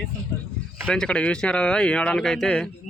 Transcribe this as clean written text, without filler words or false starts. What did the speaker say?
Friends, ఇక్కడ చూసినారు కదా, ఈనడానికి అయితే.